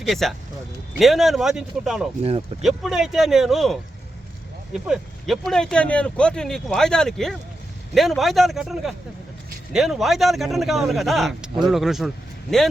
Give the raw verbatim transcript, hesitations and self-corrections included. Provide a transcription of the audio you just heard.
కేసా నేను ఆయన వాదించుకుంటాను. ఎప్పుడైతే నేను ఎప్పుడు ఎప్పుడైతే నేను కోర్టు నీకు వాయిదాలకి నేను వాయిదాలు కట్టను కా- నేను వాయిదాలు కట్టను కావాలి కదా. ఒక నిమిషం. నేను.